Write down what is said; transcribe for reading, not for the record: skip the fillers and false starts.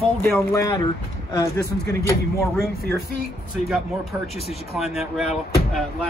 Fold down ladder. This one's going to give you more room for your feet, so you got more purchase as you climb that ladder.